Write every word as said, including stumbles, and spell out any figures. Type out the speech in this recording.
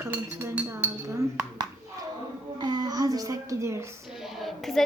Kalıntılarını da aldım. Ee, hazırsak gidiyoruz. Kızlar.